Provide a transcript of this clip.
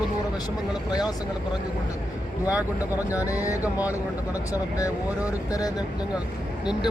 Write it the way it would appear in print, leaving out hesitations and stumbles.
നൂറ് വിഷമങ്ങൾ പ്രയാസങ്ങൾ പറഞ്ഞുകൊണ്ട് ദുആ കൊണ്ട് പറഞ്ഞ അനേകം ആളുകളുണ്ട്. പടച്ച റബ്ബേ, ഓരോരുത്തരെ ഞങ്ങൾ നിന്റെ